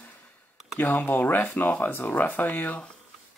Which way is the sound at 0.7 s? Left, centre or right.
Left.